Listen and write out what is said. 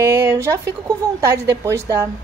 Eu já fico com vontade depois da